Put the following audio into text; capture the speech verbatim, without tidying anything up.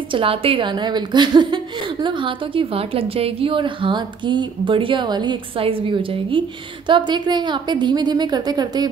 चलाते ही जाना है बिल्कुल। मतलब हाथों की वाट लग जाएगी और हाथ की बढ़िया वाली एक्सरसाइज भी हो जाएगी। तो आप देख रहे हैं यहाँ पे धीमे धीमे करते करते।